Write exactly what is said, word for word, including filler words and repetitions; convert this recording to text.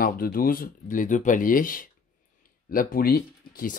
Arbre de douze, les deux paliers, la poulie qui sera